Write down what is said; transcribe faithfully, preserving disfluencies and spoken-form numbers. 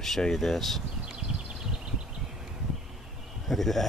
Show you this. Look at that.